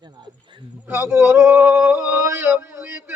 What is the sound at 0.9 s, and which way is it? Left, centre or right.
Speech, right.